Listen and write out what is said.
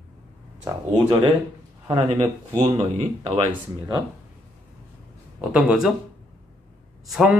자, 5절에 하나님의 구원론이 나와 있습니다. 어떤 거죠?